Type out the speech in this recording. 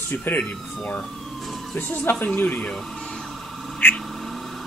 Stupidity before. This is nothing new to you.